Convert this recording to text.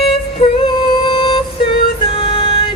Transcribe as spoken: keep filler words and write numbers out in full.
Proof through the